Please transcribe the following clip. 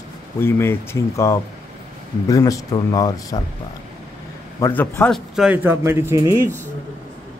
We may think of brimstone or sulfur. But the first choice of medicine is